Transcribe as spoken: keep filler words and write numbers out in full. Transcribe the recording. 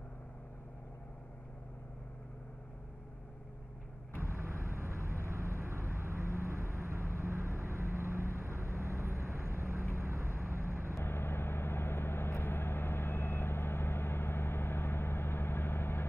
(no speech)